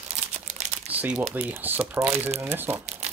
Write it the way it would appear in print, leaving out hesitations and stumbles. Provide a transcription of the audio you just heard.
See what the surprise is in this one.